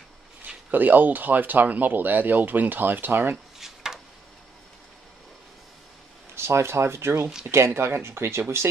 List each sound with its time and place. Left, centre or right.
0.7 s speech: right
3.5 s a sound: centre
6.3 s speech: right